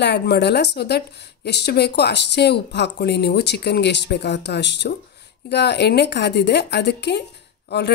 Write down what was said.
Add ಮಾಡಲ್ಲ, so that ಎಷ್ಟು ಬೇಕೋ ಅಷ್ಟೇ ಉಪ್ಪು ಹಾಕ್ಕೊಳ್ಳಿ ನೀವು, ಚಿಕನ್ಗೆ ಎಷ್ಟು ಬೇಕಾಗುತ್ತೋ ಅಷ್ಟು. ಈಗ ಎಣ್ಣೆ ಕಾದಿದೆ, ಅದಕ್ಕೆ ಆಲ್ರೆಡಿ.